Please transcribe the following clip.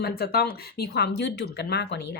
มันจะต้องมีความยืดหยุ่นกันมากกว่านี้แหละ